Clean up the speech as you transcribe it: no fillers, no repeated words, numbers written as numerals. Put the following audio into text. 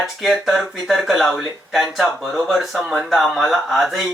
राजकीय तर्क वितर्क लावले. त्यांच्या बरोबर संबंध आम्हाला आजही.